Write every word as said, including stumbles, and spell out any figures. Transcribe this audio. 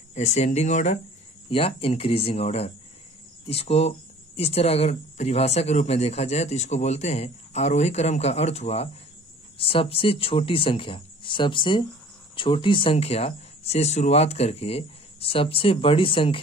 Ascending order या increasing order. इसको इस तरह अगर परिभाषा के रूप में देखा जाए तो इसको बोलते हैं आरोही क्रम का अर्थ हुआ सबसे छोटी संख्या, सबसे छोटी संख्या से शुरुआत करके सबसे बड़ी संख्या।